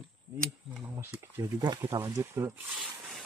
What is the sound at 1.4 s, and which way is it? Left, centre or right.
Speech, right.